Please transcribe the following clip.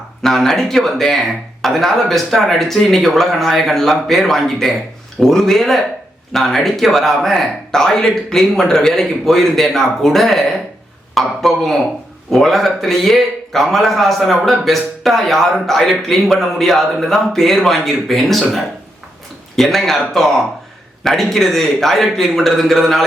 நான் நடிக்க வந்தேன், அதனால பெஸ்டா நடிச்சு இன்னைக்கு உலக நாயகன்லாம் பேர் வாங்கிட்டேன். ஒருவேளை நான் நடிக்க வராம டாய்லெட் கிளீன் பண்ற வேலைக்கு போயிருந்தேன்னா கூட அப்பவும் உலகத்திலேயே கமலஹாசனை விட பெஸ்டா யாரும் டாய்லெட் கிளீன் பண்ண முடியாதுன்னு தான் பேர் வாங்கியிருப்பேன்னு சொன்னார். என்னங்க அர்த்தம்? நடிக்கிறது டாய்லெட் கிளீன் பண்றதுங்கிறதுனால.